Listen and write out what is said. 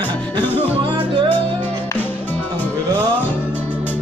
And the wonder of it all.